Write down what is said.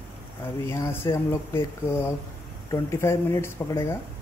अभी यहाँ से हम लोग को एक 25 मिनट्स पकड़ेगा।